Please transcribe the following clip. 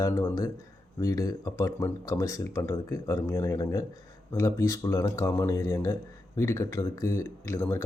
Land வந்து வீடு, apartment, commercial பண்ணுறதுக்கு அருமையான இடங்க. நல்லா பீஸ்ஃபுல்லான காமான ஏரியாங்க. வீடு கட்டுறதுக்கு இல்லை இந்த மாதிரி.